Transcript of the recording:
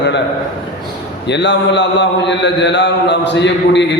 எல்லாம் வல்ல அல்லாஹு ஜல்ல ஜலாலும் நாம் செய்யக்கூடிய.